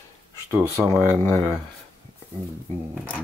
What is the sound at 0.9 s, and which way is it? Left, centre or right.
Speech, centre.